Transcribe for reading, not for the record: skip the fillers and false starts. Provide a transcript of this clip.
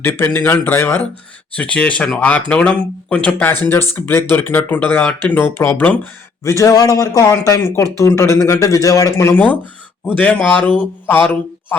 Depending on driver situation. ఆపినా కూడా కొంచెం ప్యాసింజర్స్కి బ్రేక్ దొరికినట్టు ఉంటుంది కాబట్టి నో ప్రాబ్లం. విజయవాడ వరకు ఆన్ టైం కొడుతూ ఉంటాడు. ఎందుకంటే విజయవాడకు మనము ఉదయం 6